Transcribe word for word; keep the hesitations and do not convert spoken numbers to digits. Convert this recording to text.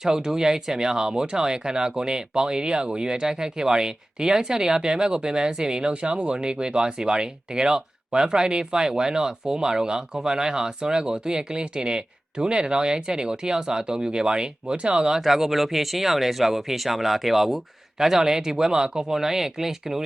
ချုပ်ဒူးရိုက်ချက်များဟာမိုးထက်အောင်ရဲ့ခန္ဓာကိုယ်နဲ့ပေါင်ဧရိယာကိုရည်ရွယ်တိုက်ခိုက်ခဲ့ပါတယ်။ဒီရိုက်ချက်တွေကပြိုင်ဘက်ကိုပင်ပန်းစေပြီးလှုပ်ရှားမှုကိုနှေးကွေးသွားစေပါတယ်။တကယ်တော့ One Friday Fight one oh fourမှာတော့က Confirm nineဟာစွန်ရက်ကိုသူ့ရဲ့ clinch တွေနဲ့ဒူးနဲ့တံတောင်ရိုက်ချက်တွေကိုထိရောက်စွာအသုံးပြုခဲ့ပါတယ်။မိုးထက်အောင်ကဒါကိုဘယ်လိုဖြေရှင်းရမလဲဆိုတာကိုဖြေရှာမလာခဲ့ပါဘူး။ဒါကြောင့်လည်းဒီပွဲမှာ Confirm nineရဲ့ clinch ကနူး